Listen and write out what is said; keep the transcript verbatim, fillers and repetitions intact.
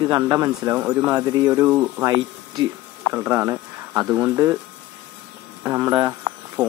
കണ്ടാൽ മനസ്സിലാവും, ഒരുമാതിരി ഒരു വൈറ്റ് കളറാണ്. അതുകൊണ്ട് നമ്മുടെ.